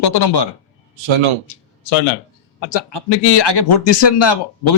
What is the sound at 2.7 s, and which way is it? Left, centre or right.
Speech, left.